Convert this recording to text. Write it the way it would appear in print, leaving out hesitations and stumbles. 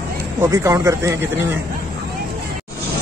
वो भी काउंट करते हैं कितनी है।